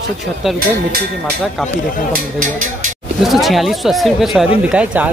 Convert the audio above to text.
176 रुपये मिर्ची की मात्रा काफ़ी देखने को मिल रही है। दोस्तों 4680 रुपये सोयाबीन बिका है। 4।